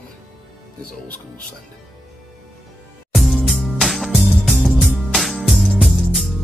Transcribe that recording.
It's Old School Sunday.